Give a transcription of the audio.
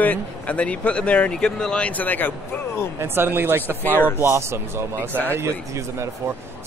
It, and then you put them there and you give them the lines and they go boom. And suddenly, like, the flower blossoms almost. Exactly. I use a metaphor.